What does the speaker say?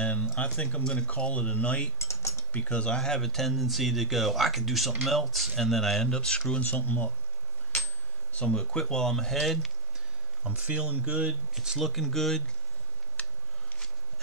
And I think I'm going to call it a night because I have a tendency to go, I could do something else, and then I end up screwing something up. So I'm going to quit while I'm ahead. I'm feeling good. It's looking good.